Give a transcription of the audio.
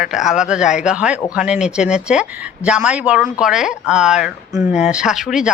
একটা আলাদা জায়গা হয়, ওখানে নেচে নেচে জামাই বরণ করে আর শাশুড়ি।